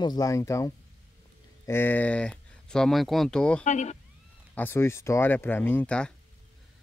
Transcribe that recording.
Vamos lá então. Sua mãe contou a sua história pra mim, tá?